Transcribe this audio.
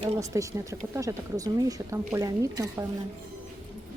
Еластичний трикотаж, я так розумію, що там поліамід, напевне.